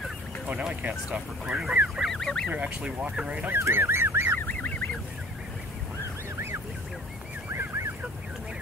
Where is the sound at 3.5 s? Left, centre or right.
Right.